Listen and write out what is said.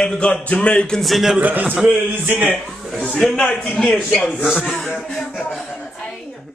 We got Jamaicans in there, we got Israelis in there, United Nations.